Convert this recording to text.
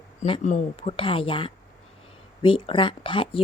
Namo buddhāya. Viradayo.